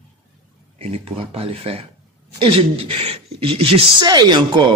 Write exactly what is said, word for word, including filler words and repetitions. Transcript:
Il ne pourra pas le faire. Et je, j'essaye encore.